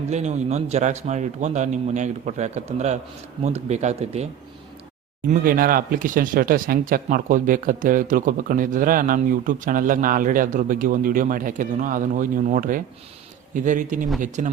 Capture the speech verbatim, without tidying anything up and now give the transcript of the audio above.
ಮೊದಲೇ ನೀವು ಇನ್ನೊಂದು ಜೆರಾಕ್ಸ್ ಮಾಡಿ ಇಟ್ಕೊಂಡು ನಿಮ್ಮ ಮನ್ಯಾಗ ಇಟ್ಕೊಟ್ರಿ, ಯಾಕಂತಂದ್ರೆ ಮುಂದಕ್ಕೆ ಬೇಕಾಗ್ತೈತಿ. ನಿಮಗೆ ಏನಾರ ಅಪ್ಲಿಕೇಶನ್ ಸ್ಟೇಟಸ್ ಹೆಂಗೆ ಚೆಕ್ ಮಾಡ್ಕೋಬೇಕಂತೇಳಿ ತಿಳ್ಕೊಬೇಕನ್ನಿದ್ರೆ ನಮ್ಮ ಯೂಟ್ಯೂಬ್ ಚಾನಲ್ದಾಗ ನಾ ಆಲ್ರೆಡಿ ಅದ್ರ ಬಗ್ಗೆ ಒಂದು ವಿಡಿಯೋ ಮಾಡಿ ಹಾಕಿದ್ನು, ಅದನ್ನು ಹೋಗಿ ನೀವು ನೋಡಿರಿ. ಇದೇ ರೀತಿ ನಿಮ್ಗೆ ಹೆಚ್ಚಿನ.